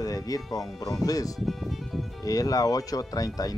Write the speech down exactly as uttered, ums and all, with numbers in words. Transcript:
De Gir con Brown Swiss. Es la ocho treinta y